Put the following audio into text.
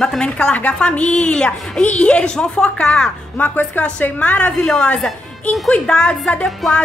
Mas também não quer largar a família. E eles vão focar. Uma coisa que eu achei maravilhosa, em cuidados adequados.